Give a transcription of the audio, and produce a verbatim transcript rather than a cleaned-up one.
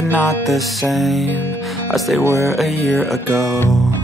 Not the same as they were a year ago.